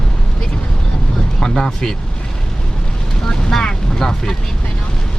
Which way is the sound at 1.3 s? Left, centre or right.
Centre.